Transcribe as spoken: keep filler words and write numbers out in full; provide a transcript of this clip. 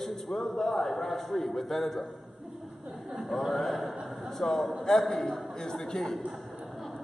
Patients will die rash-free with Benadryl. All right? So epi is the key.